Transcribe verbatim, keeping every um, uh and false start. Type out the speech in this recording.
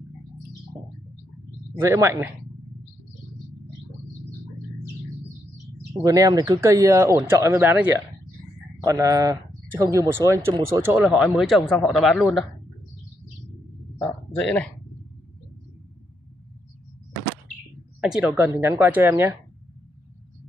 Rễ mạnh này. Vườn em thì cứ cây ổn trọi mới bán đấy chị ạ. Còn chứ không như một số anh trong một số chỗ là họ mới trồng xong họ đã bán luôn đâu. Đó, rễ này. Anh chị nào cần thì nhắn qua cho em nhé.